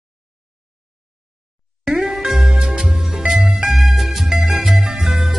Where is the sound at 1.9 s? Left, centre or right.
Centre.